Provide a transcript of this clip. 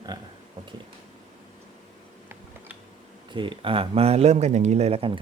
โอเค โอเค มาเริ่มกันอย่างนี้เลยแล้วกัน